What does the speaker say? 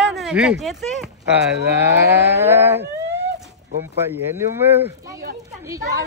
En el cachete. Alá. Compa Jenny, hombre. Y yo.